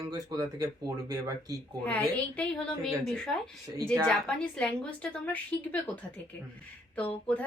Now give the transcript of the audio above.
Language কোথা থেকে পড়বে বা কি করবে। হ্যাঁ, এইটাই হলো মেইন বিষয় যে জাপানিজ ল্যাঙ্গুয়েজটা তোমরা শিখবে কোথা থেকে। তো কোথা